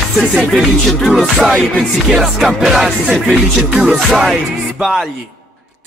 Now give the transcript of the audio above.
Se sei felice tu lo sai e pensi che la scamperai. Se sei felice tu lo sai. Ti sbagli.